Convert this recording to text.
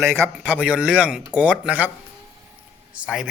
เลยครับ ภาพยนตร์เรื่อง Ghost นะครับ ใส่